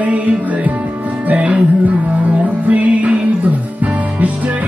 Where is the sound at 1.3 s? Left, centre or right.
Right.